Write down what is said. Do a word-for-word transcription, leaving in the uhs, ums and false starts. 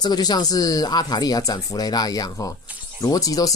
这个就像是阿塔利亚斩弗雷拉一样哈，逻辑都是。